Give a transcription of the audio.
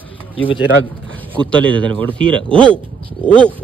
ये बेचारा कुत्ता ले जाते हैं पकड़ फिर। ओ ओ।